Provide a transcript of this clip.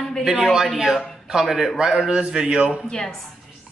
Video idea. Comment it right under this video. Yes.